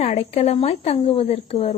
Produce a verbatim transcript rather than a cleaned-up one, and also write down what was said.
அடைக்கலமாய் தங்குவதற்கு.